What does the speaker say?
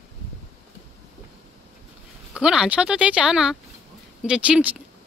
그건 안 쳐도 되지 않아? 이제 지금.